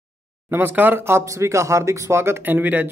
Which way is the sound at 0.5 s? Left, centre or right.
Right.